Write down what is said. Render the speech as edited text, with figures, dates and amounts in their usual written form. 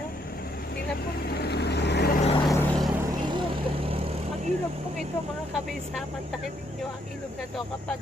Tingnan po ninyo. Ang ilog. Ang ilog pong ito, mga kabisa, mantakin ninyo ang ilog na to kapag